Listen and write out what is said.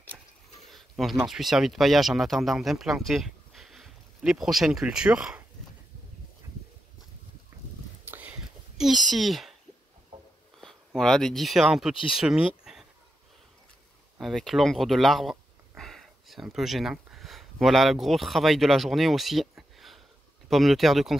Donc je m'en suis servi de paillage en attendant d'implanter les prochaines cultures. Ici, voilà des différents petits semis avec l'ombre de l'arbre. C'est un peu gênant. Voilà le gros travail de la journée aussi. Les pommes de terre de